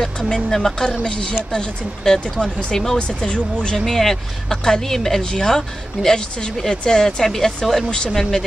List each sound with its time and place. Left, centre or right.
0.5 s speech: centre
3.0 s speech: left
3.7 s speech: centre
7.2 s speech: centre